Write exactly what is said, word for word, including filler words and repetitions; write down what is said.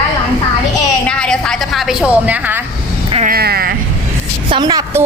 ด้านหลังสานี่เองนะคะ เดี๋ยวสาจะพาไปชมนะคะ อ่า สำหรับตัว